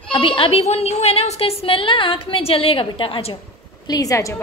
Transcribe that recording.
अभी अभी वो न्यू है ना, उसका स्मेल ना आँख में जलेगा बेटा। आ जाओ प्लीज़, आ जाओ।